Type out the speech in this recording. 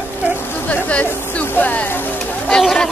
To je super.